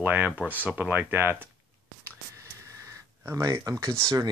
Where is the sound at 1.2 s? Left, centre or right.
Right.